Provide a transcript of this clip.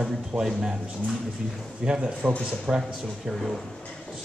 Every play matters. And if you have that focus at practice, it'll carry over.